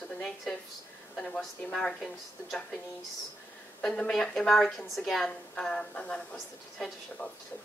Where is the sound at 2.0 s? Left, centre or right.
Centre.